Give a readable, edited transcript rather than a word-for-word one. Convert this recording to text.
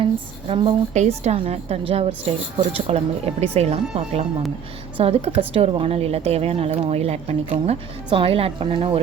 Friends, ரொம்பவும் டேஸ்ட்டான Thanjavur style பொரிச்ச குழம்பு எப்படி செய்யலாம் பார்க்கலாம் வாங்க. ஸோ அதுக்கு ஃபஸ்ட்டு ஒரு வாணலியில் தேவையான அளவு ஆயில் ஆட் பண்ணிக்கோங்க. So oil add பண்ணனா ஒரு